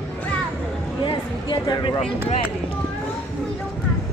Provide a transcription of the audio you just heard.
Yes, we get everything ready.